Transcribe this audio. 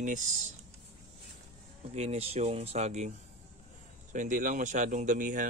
Makinis yung saging. So hindi lang masyadong damihan.